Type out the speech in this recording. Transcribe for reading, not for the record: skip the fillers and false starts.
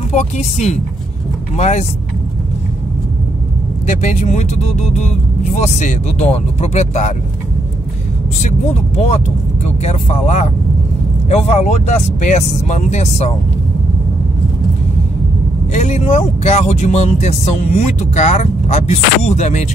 Um pouquinho sim, mas depende muito de você, do dono, do proprietário. O segundo ponto que eu quero falar é o valor das peças, manutenção. Ele não é um carro de manutenção muito cara, absurdamente.